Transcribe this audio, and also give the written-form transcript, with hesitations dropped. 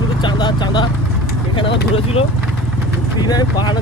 শুধু চাঁদা চাঁদা। এখানে আমার ধরেছিল, ফ্রি নাই পাহাড়।